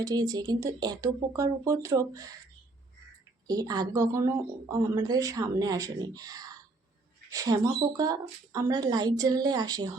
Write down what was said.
কাটিয়েছি, কিন্তু এত পোকার উপদ্রব এর আগে কখনো আমাদের সামনে আসেনি। শ্যামা পোকা আমরা লাইট জ্বালালে আসে।